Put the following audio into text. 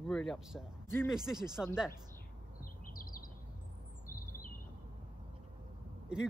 Really upset. If you miss this, it's sudden death. If you